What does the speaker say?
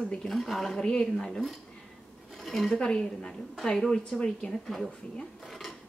ശ്രദ്ധിക്കണം, കാളൻ കറിയായിരുന്നാലും എന്ത് കറിയായിരുന്നാലും തൈര് ഒഴിച്ച വഴിക്ക് തന്നെ തീ ഓഫ് ചെയ്യുക.